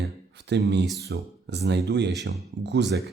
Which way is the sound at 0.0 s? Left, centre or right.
Right.